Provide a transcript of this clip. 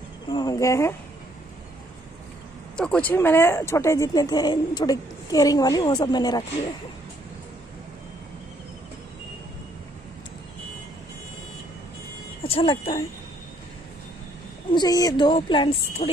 गए हैं। तो कुछ ही मैंने छोटे जितने थे, छोटे केयरिंग वाली, वो सब मैंने रख लिए हैं। अच्छा लगता है मुझे ये दो प्लांट्स थोड़ी।